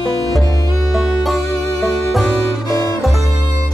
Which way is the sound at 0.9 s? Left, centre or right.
Centre.